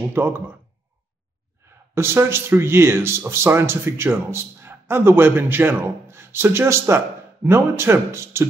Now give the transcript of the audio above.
Dogma. A search through years of scientific journals and the web in general suggests that no attempt to